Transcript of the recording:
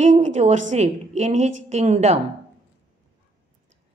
King is worshipped in his kingdom.